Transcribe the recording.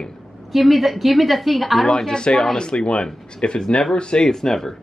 Give me the thing. I don't have time. Just say honestly when. If it's never, say it's never.